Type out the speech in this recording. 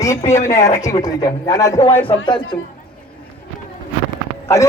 CPM-നെ ഇറക്കി വിട്ടിരിക്കുകയാണ്. ഞാൻ അദ്ദേഹവുമായി സംസാരിച്ചു.